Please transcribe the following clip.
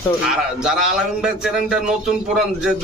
আর যারা আলামিন ভাই চ্যানেলটা নতুন পুরান যে।